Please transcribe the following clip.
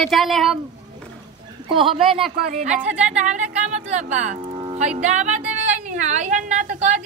चले हम कहबे ना करी ना। अच्छा जा त हमरा का मतलब बा, हई दावा देवे आइनी हां, अइहन ना त कह।